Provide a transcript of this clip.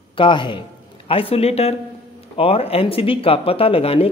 का है। आइसोलेटर और एमसीबी का पता लगाने।